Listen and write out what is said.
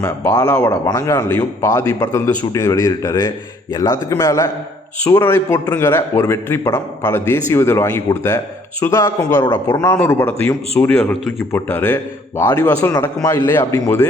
பாலாவோட வணங்கான்லையும் பாதி படத்தை வந்து ஷூட்டிங் வெளியிட்டார். எல்லாத்துக்கும் மேலே சூரரை போற்றுங்கிற ஒரு வெற்றி படம் பல தேசிய விருதுகள் வாங்கி கொடுத்த சுதா கொங்கராவோட புறநானூறு படத்தையும் சூர்யா அவர்கள் தூக்கி போட்டார். வாடிவாசல் நடக்குமா இல்லையா அப்படிங்கும்போது.